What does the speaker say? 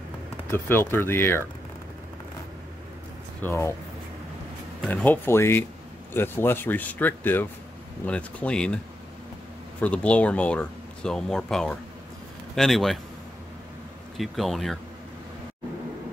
to filter the air. So, and hopefully that's less restrictive when it's clean for the blower motor, so more power. Anyway, keep going here.